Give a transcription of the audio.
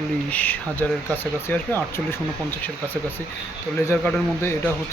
40,000-এর কাছাকাছি আসবে, 48-49-এর কাছাকাছি। তো লেজার কাটের মধ্যে এটা হচ্ছে।